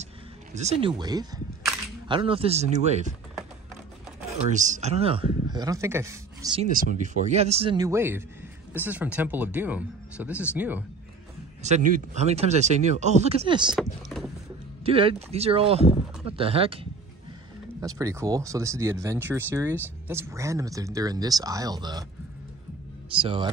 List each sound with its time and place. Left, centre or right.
0.6 s speech: centre
4.5 s speech: centre
11.6 s speech: centre
13.7 s rowboat: centre
14.9 s speech: centre
23.1 s speech: centre